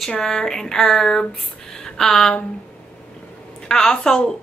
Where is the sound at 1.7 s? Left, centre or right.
Centre.